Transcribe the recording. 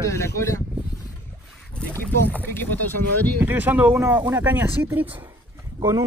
De la cola. ¿Equipo? ¿Qué equipo está usando Adri? Estoy usando una caña Citrix con un